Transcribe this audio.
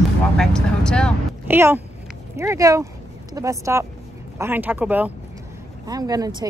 Walk back to the hotel. Hey y'all, here I go to the bus stop behind Taco Bell. I'm gonna take